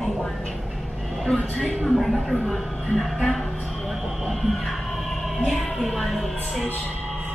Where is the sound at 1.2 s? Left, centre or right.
Centre.